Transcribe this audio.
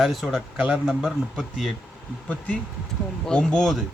சாரீஸோட colour number 38, 39.